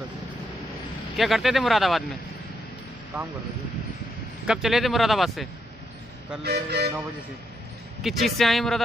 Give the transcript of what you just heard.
क्या करते थे मुरादाबाद में? काम कर रहे थे। कब चले थे मुरादाबाद से? कल 9 बजे से। किस चीज़ से आए मुरादाबाद?